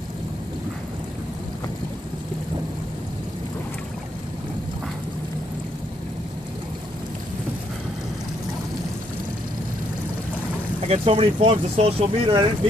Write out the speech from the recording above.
I got so many forms of social media.